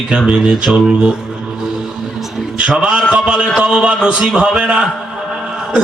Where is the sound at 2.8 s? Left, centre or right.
Right.